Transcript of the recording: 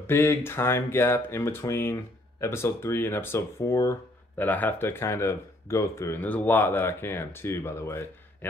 Big time gap in between episode 3 and episode 4 that I have to kind of go through. And there's a lot that I can too, by the way. And